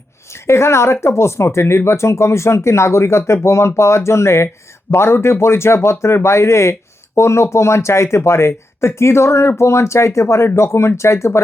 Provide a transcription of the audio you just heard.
এখানে আরেকটা প্রশ্ন ওঠে, নির্বাচন কমিশন কি নাগরিকত্বের প্রমাণ পাওয়ার জন্যে 12টি পরিচয়পত্রের বাইরে অন্য প্রমাণ চাইতে পারে? তো কী ধরনের প্রমাণ চাইতে পারে, ডকুমেন্ট চাইতে পারে?